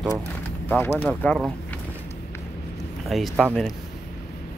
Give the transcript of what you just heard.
Todo. Está bueno el carro. Ahí está, miren.